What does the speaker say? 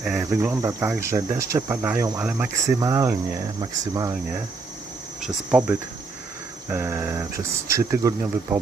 Wygląda tak, że deszcze padają, ale maksymalnie, maksymalnie przez pobyt, przez 3-tygodniowy pobyt.